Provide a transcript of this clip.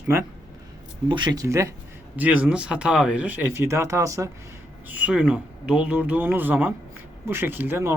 Bu şekilde cihazınız hata verir. F7 hatası. Suyunu doldurduğunuz zaman bu şekilde normal.